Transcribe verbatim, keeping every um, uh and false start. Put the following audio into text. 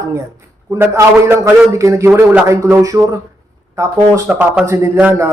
Yan. Kung nag-away lang kayo, hindi kayo naghiwalay, wala kayong closure, tapos napapansin nila na.